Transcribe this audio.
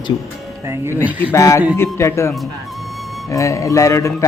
Thank you. എനിക്ക് bag ഗിഫ്റ്റായിട്ട് തന്നു. എല്ലാവരോടും.